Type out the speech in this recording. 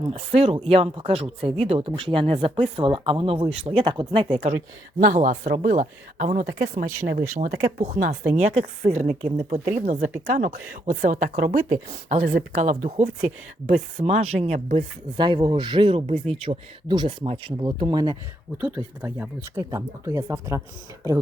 Сиру. Я вам покажу це відео, тому що я не записувала, а воно вийшло. Я так, от, знаєте, як кажуть, на глаз робила, а воно таке смачне вийшло, воно таке пухнасте, ніяких сирників не потрібно, запіканок. Оце отак робити, але запікала в духовці без смаження, без зайвого жиру, без нічого. Дуже смачно було. То в мене отут ось два яблучка і там. Ото я завтра приготую.